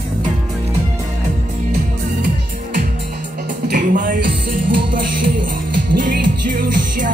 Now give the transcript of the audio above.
Ты мою судьбу прошила нитью счастья.